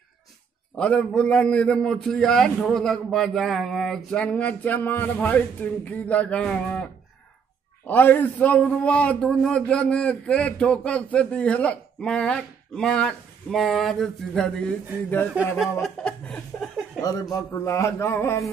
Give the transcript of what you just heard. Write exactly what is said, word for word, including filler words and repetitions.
अरे बुला निर्मुठिया ढोलक बजावा, चंगा चमार भाई टिमकी लगावा। आई सौरवा दोनों जने के ठोकर से दिहल मार मार मार सीधरी सीधे करावा। अरे बकुला गावा।